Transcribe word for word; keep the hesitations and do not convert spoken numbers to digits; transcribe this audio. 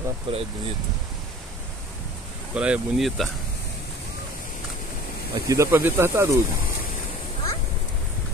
Uma praia bonita. Praia bonita. Aqui dá pra ver tartaruga.